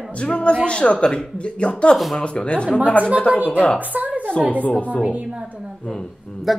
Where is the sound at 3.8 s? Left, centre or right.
Right.